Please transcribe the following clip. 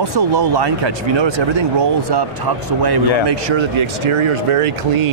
Also low line catch. If you notice, everything rolls up, tucks away. We want to make sure that the exterior is very clean.